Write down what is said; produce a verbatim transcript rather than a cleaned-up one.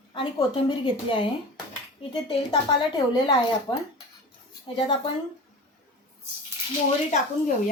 आणि कोथिंबीर घेतली आहे. इथे तेल तापायला ठेवलेलं आहे आपण. ह्याच्यात आपण मोहरी टाकून घेऊया.